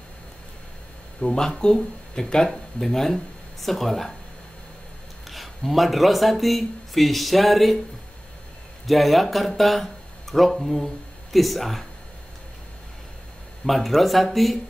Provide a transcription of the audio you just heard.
Rumahku dekat dengan sekolah. Madrasati fi syari' Jayakarta Rokmu Tis'ah. Madrasati.